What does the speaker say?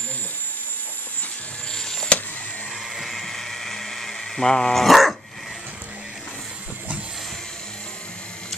Ma.